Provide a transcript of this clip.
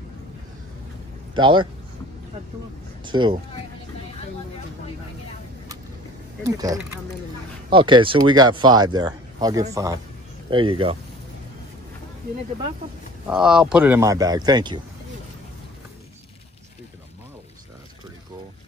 Dollar? Two. Okay. Okay, so we got 5 there. I'll get 5. There you go. You need the bag? I'll put it in my bag. Thank you. Speaking of models, that's pretty cool.